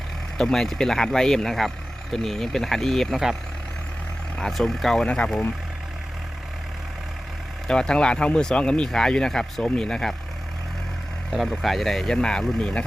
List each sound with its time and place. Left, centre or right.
0.3 s speech: centre
4.4 s speech: centre
5.0 s speech: left
7.7 s speech: centre
11.3 s speech: centre